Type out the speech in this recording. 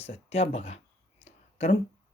त्या बघा, कारण.